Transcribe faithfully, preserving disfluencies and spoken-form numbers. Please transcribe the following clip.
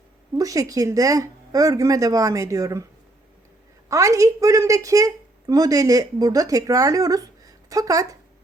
Bu şekilde örgüme devam ediyorum. Aynı ilk bölümdeki modeli burada tekrarlıyoruz. Fakat